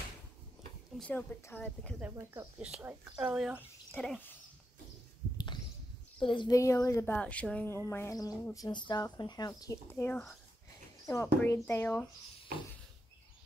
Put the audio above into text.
I'm still a bit tired because I woke up just like earlier today. But this video is about showing all my animals and stuff and how cute they are and what breed they are.